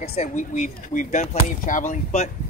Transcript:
I said, we've done plenty of traveling, but